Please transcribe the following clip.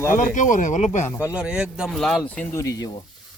Colour કેવો રહે વલ્લભભાઈ આનો? કલર એકદમ લાલ સિંદૂરી જેવો.